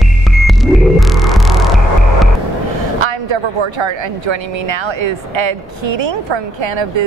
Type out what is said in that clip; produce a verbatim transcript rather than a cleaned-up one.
I'm Deborah Borchardt, and joining me now is Ed Keating from Cannabis.